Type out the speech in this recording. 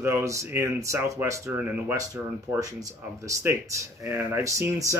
Those in southwestern and the western portions of the state. And I've seen